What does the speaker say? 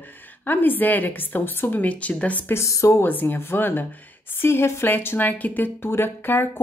A miséria que estão submetidas as pessoas em Havana se reflete na arquitetura.